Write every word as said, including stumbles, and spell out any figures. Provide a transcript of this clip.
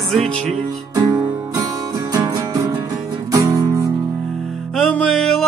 Зичить. Мила.